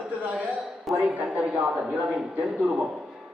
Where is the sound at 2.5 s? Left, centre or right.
Centre.